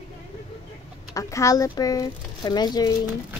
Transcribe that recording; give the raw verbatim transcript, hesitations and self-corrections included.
A caliper for measuring.